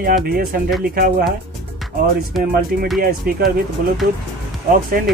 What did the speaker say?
यहाँ VS100 लिखा हुआ है और इसमें multimedia speaker with Bluetooth aux and।